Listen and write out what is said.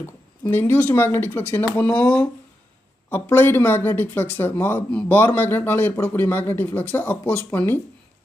இந்த induced magnetic flux என்ன பண்ணும்? அப்ளைடு மேக்னெட்டிக் ஃப்ளக்ஸை, பார் மேக்னெட்னால ஏற்படக்கூடிய மேக்னெட்டிக் ஃப்ளக்ஸை அப்போஸ் பண்ணி.